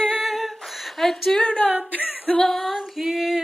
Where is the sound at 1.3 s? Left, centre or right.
Centre.